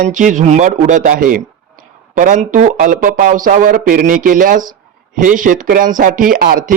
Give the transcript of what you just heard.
झुंबड उडत आहे. परंतु अल्प पावसावर पेरणी केल्यास हे शेतकऱ्यांसाठी आर्थिक.